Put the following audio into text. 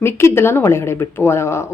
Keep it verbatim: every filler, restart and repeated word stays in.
ಮಿಕ್ಕಿದ್ದೆಲ್ಲನೂ ಒಳಗಡೆ ಬಿಟ್ಟು.